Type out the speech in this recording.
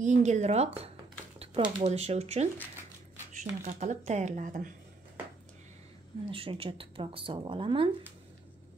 Yengilroq tuproq bo'lishi uchun shunaqa qilib tayyorladim. Mana shuncha tuproq solib olaman.